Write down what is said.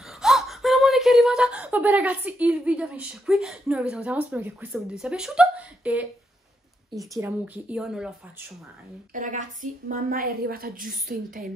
Oh, meno male che è arrivata. Vabbè ragazzi, il video finisce qui. Noi vi salutiamo, spero che questo video vi sia piaciuto. E il tiramucchi io non lo faccio mai. Ragazzi, mamma è arrivata giusto in tempo.